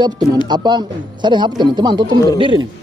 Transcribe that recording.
Teman, apa, saya deng apa teman-teman tuh berdiri nih.